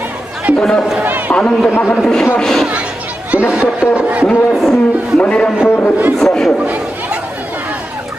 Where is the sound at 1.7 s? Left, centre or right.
Left.